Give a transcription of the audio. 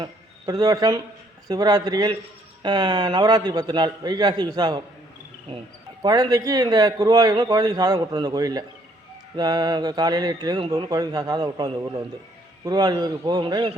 பிரதோஷம், சிவராத்திரியில், நவராத்திரி 10 நாள், வைகாசி விசாகம். குழந்தைக்கு இந்த குருவாயூர் குழந்தைக்கு சாதம் கொடுத்துருவோம் இந்த கோயிலில். காலையில் 8லேருந்து 9 குழந்தைக்கு சாதம் விட்டோம். அந்த ஊரில் வந்து குருவாயூருக்கு போக முடியாது.